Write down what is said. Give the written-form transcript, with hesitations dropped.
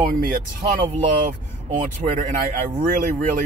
Me a ton of love on Twitter, and I really, really